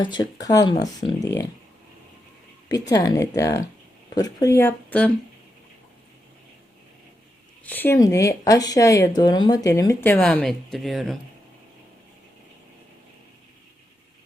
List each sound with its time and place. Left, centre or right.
0.0 s speech: centre
2.9 s speech: centre
7.6 s speech: centre